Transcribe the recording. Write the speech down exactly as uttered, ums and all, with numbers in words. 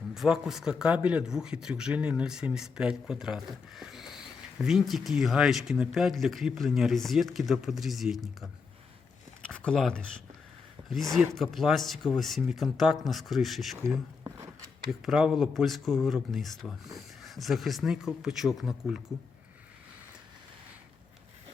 Два куска кабеля двох- і трьохжильний нуль сімдесят п'ять квадрата. Винтики і гаечки на п'ять для кріплення розетки до подрозетника. Вкладиш. Розетка пластикова, семиконтактна з кришечкою, як правило, польського виробництва. Захисний колпачок на кульку.